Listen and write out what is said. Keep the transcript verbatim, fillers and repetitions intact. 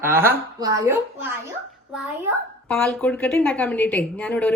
ആഹാ. വായോ. വായോ വായോ. പാൽ കൊഴുക്കട്ട ഉണ്ടാക്കാൻ വേണ്ടിയിട്ടേ ഞാനിവിടെ ഒരു